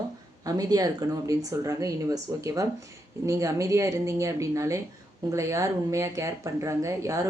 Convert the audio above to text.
அமைதியாக இருக்கணும் அப்படின்னு சொல்கிறாங்க யூனிவர்ஸ். ஓகேவா? நீங்கள் அமைதியாக இருந்தீங்க அப்படின்னாலே உங்களை யார் உண்மையாக கேர் பண்ணுறாங்க, யார்.